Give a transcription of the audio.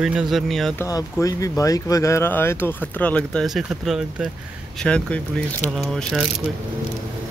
कोई नज़र नहीं आता। आप कोई भी बाइक वगैरह आए तो ख़तरा लगता है, ऐसे ख़तरा लगता है शायद कोई पुलिस वाला हो, शायद कोई।